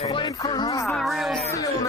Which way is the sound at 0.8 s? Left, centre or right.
Centre.